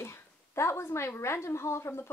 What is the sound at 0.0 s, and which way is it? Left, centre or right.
A woman's voice, left.